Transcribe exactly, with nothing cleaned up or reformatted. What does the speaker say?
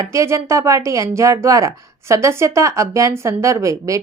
Bharatiya Janata party Anjar દ્વારા સદસ્યતા અભિયાન સંદર્ભે.